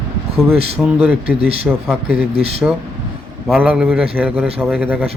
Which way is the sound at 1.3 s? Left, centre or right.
Right.